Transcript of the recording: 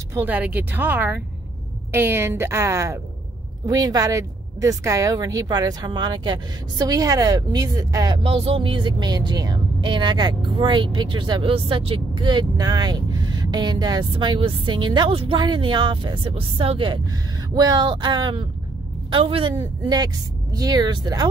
Pulled out a guitar, and we invited this guy over, and he brought his harmonica. So we had a Mozul Music Man jam, and I got great pictures of it. It was such a good night, and somebody was singing. That was right in the office. It was so good. Well, over the next years that I